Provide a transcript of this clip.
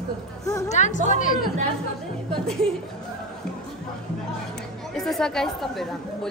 Dance गर्ने। यस्तो छ गाइस, तपाईँहरू।